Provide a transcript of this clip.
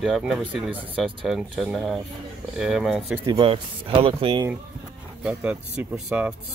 Yeah, I've never seen these in size 10, 10 and a half. But yeah, man, 60 bucks. Hella clean. Got that super soft